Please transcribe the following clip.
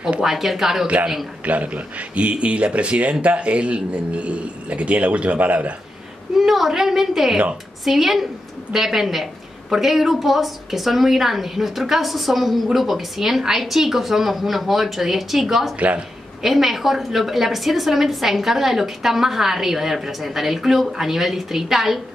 O cualquier cargo que tenga. Claro. Y la presidenta es la que tiene la última palabra. No, realmente, No. Si bien depende, porque hay grupos que son muy grandes. En nuestro caso somos un grupo que si bien hay chicos, somos unos 8 o 10 chicos. Claro. Es mejor, la presidenta solamente se encarga de lo que está más arriba de representar el club a nivel distrital.